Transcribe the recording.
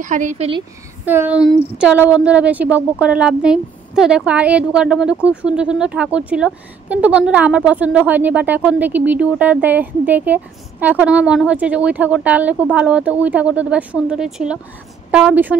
হারিয়ে ফেলি। তো চলো বন্ধুরা, বেশি বকবক করে লাভ নেই। তো দেখো, আর এই দোকানটার মধ্যে খুব সুন্দর সুন্দর ঠাকুর ছিল, কিন্তু বন্ধুরা আমার পছন্দ হয়নি। বাট এখন দেখি ভিডিওটা দেখে এখন আমার মনে হচ্ছে যে ওই ঠাকুরটা আনলে খুব ভালো হতো। ওই ঠাকুরটা তো বেশ সুন্দরই ছিল, তা আমার ভীষণ।